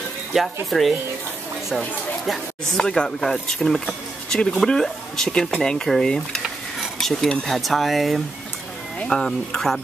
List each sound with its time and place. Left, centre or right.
0.3 s speech: centre
2.8 s speech: centre
6.8 s a sound: centre
7.4 s speech: centre